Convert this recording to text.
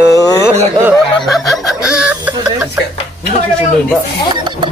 Ini susunod, Mbak.